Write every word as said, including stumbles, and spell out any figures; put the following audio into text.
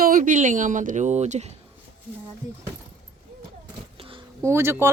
ওই বিল্ডিং আমাদের, ও যে ও যে।